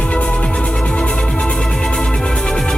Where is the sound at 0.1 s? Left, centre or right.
Left.